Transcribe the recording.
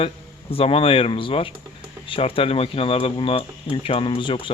Zaman ayarımız var. Şartelli makinalarda buna imkanımız yok.